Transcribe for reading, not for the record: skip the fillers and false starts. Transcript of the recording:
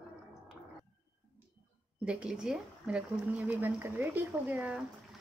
देख लीजिए मेरा घुगनी अभी बनकर रेडी हो गया।